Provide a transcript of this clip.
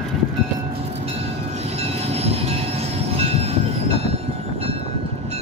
(no speech)